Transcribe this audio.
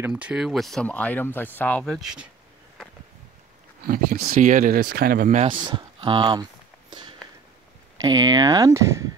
Item 2 with some items I salvaged. If you can see it, it is kind of a mess. And